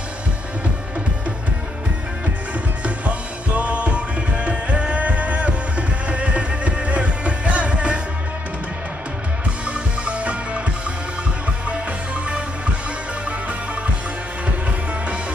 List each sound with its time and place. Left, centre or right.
3.5 s music: right
9.7 s music: right